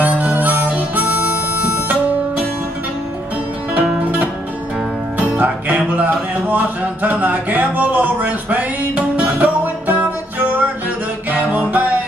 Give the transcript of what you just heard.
I gambled out in Washington, I gambled over in Spain. I'm going down to Georgia to gamble my.